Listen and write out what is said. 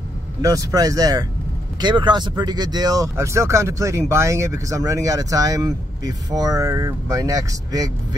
No surprise there. Came across a pretty good deal. I'm still contemplating buying it because I'm running out of time before my next big